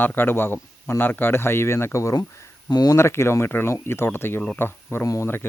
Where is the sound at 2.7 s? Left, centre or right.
Left.